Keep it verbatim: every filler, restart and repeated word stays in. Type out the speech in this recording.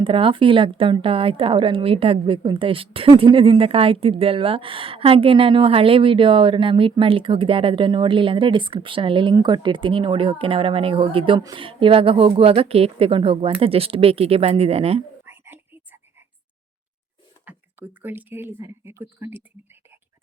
ಒಂಥರ ಫೀಲ್ ಆಗ್ತಾ ಉಂಟಾ ಆಯಿತಾ, ಅವರನ್ನು ಮೀಟ್ ಆಗಬೇಕು ಅಂತ ಎಷ್ಟು ದಿನದಿಂದ ಕಾಯ್ತಿದ್ದೆ ಅಲ್ವಾ. ಹಾಗೆ ನಾನು ಹಳೆ ವೀಡಿಯೋ ಅವ್ರನ್ನ ಮೀಟ್ ಮಾಡಲಿಕ್ಕೆ ಹೋಗಿದ್ದೆ. ಯಾರಾದರೂ ನೋಡಲಿಲ್ಲ ಅಂದರೆ ಡಿಸ್ಕ್ರಿಪ್ಷನಲ್ಲಿ ಲಿಂಕ್ ಕೊಟ್ಟಿರ್ತೀನಿ, ನೋಡಿ. ಹೋಗ್ತೇನೆ ಅವರ ಮನೆಗೆ ಹೋಗಿದ್ದು. ಇವಾಗ ಹೋಗುವಾಗ ಕೇಕ್ ತಗೊಂಡು ಹೋಗುವ ಅಂತ ಜಸ್ಟ್ ಬೇಕಿಗೆ ಬಂದಿದ್ದೇನೆ. ಅಕ್ಕ ಕೂತ್ಕೊಳ್ಳಿಕ್ಕೆ ಹೇಳಿದ್ದಾರೆ, ಹಾಗೆ ಕೂತ್ಕೊಂಡಿದ್ದೀನಿ. ರೆಡಿಯಾಗಿ.